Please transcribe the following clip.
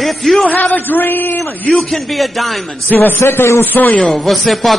If you have a dream, you can be a diamond. Se você tem um sonho, você pode